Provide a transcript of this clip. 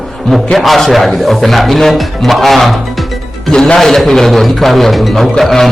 ಮುಖ್ಯ ಆಶಯ ಆಗಿದೆ, ಓಕೆನಾ? ಇನ್ನು ಎಲ್ಲಾ ಇಲಾಖೆಗಳಲ್ಲೂ ಅಧಿಕಾರಿ ಹಾಗೂ.